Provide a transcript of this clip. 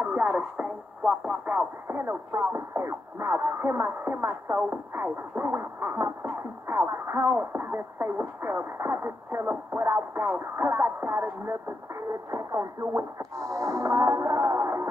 Got a thing, walk, walk, walk, and a wicked mouth, and my so tight. When we my pussy out, I don't even say what's up. I just tell them what I want, 'cause I got another good that gon' do it. My love.